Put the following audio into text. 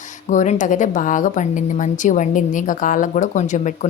గోరింటాకు అయితే బాగా పండింది, మంచిగా పండింది. ఇంకా కాళ్ళకు కూడా కొంచెం పెట్టుకున్నాను.